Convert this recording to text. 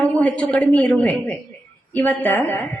ಹೆಚ್ಚು ಕಡಿಮೆ ಇರುವೆ. ಇವತ್ತ.